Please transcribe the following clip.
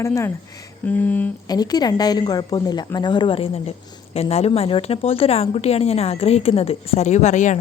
ആണെന്നാണ്. എനിക്ക് രണ്ടായാലും കുഴപ്പമൊന്നുമില്ല, മനോഹർ പറയുന്നുണ്ട്. എന്നാലും മനുവേട്ടനെ പോലത്തെ ഒരു ആൺകുട്ടിയാണ് ഞാൻ ആഗ്രഹിക്കുന്നത്, സരയു പറയാണ്.